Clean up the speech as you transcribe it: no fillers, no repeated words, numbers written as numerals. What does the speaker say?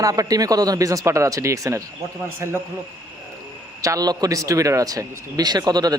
আপনার টিমে কতজন বিজনেস পার্টনার আছে ডিএক্সএন এর? বর্তমানে 4 লক্ষ লোক। 4 লক্ষ ডিস্ট্রিবিউটর আছে। বিশ্বের কতটা?